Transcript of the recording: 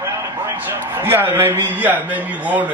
You gotta make me want.